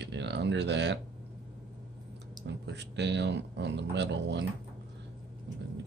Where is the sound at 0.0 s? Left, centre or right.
Right.